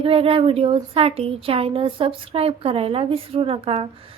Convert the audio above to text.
वेगवेगळ्या व्हिडिओसाठी channel subscribe करायला विसरू नका.